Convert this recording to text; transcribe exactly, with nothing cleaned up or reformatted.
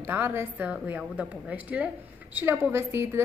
Tare să îi audă poveștile și le-a povestit.